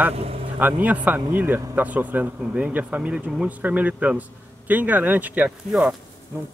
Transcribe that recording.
A minha família está sofrendo com dengue, a família de muitos carmelitanos. Quem garante que aqui, ó, não